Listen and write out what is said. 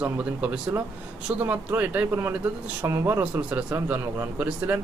জন্মদিন কবে ছিল। শুধুমাত্র এটাই প্রমাণিত যে সোমবার রসুল সাল্লাল্লাহু আলাইহি ওয়াসাল্লাম জন্মগ্রহণ করেছিলেন।